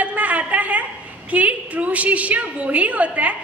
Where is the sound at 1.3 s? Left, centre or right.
Right.